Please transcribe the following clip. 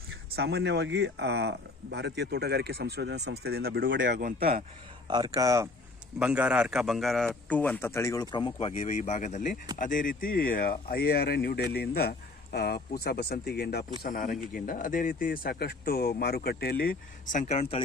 ಸಾಮಾನ್ಯವಾಗಿ ಭಾರತೀಯ ತೋಟಗಾರಿಕೆ ಸಂಶೋಧನಾ ಸಂಸ್ಥೆಯಿಂದ ಬಿಡುಗಡೆಯಾಗುವಂಥ ಅರ್ಕ ಬಂಗಾರ, ಅರ್ಕ ಬಂಗಾರ 2 ಅಂತ ತಳಿಗಳು ಪ್ರಮುಖವಾಗಿವೆ ಈ ಭಾಗದಲ್ಲಿ. ಅದೇ ರೀತಿ IARI new ಡೆಲ್ಲಿಯಿಂದ ಪೂಸಾ ಬಸಂತಿ ಗೆಂಡ, ಪೂಸಾ ನಾರಂಗಿ ಗೆಂಡ, ಅದೇ ರೀತಿ ಸಾಕಷ್ಟು ಮಾರುಕಟ್ಟೆಯಲ್ಲಿ ಸಂಕರಣ ತಳಿ.